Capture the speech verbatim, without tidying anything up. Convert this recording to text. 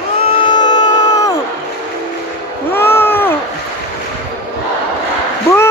Bu! Bu!